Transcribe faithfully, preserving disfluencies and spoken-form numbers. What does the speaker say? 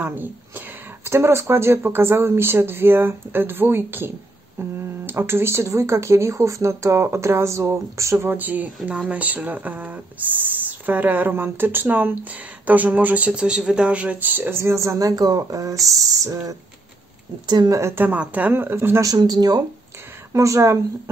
W tym rozkładzie pokazały mi się dwie dwójki. Oczywiście dwójka kielichów, no to od razu przywodzi na myśl sferę romantyczną, to, że może się coś wydarzyć związanego z tym tematem w naszym dniu. Może